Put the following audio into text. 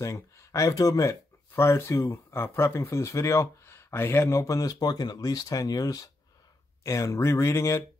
I have to admit, prior to prepping for this video, I hadn't opened this book in at least 10 years, and rereading it,